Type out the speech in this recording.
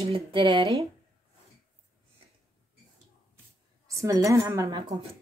للدراري. بسم الله نعمر معكم في.